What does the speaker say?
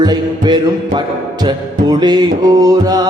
பெரும் பற்ற புலியூரா.